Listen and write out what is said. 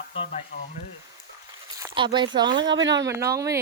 ตอนบ่าย 2 เลย อาบบ่าย 2 แล้วก็ไปนอนเหมือนน้องไหมเนี่ย